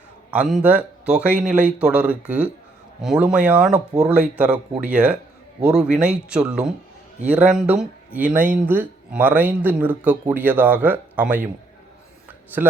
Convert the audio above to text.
அந்த தொகைநிலை தொடருக்கு முழுமையான பொருளை தரக்கூடிய ஒரு வினைச்சொல்லும் இரண்டும் இணைந்து மறைந்து நிற்கக்கூடியதாக அமையும். சில.